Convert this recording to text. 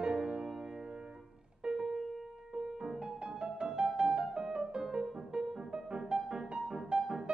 (no speech)